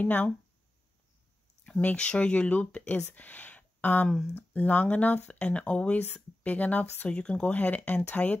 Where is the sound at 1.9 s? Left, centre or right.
Centre.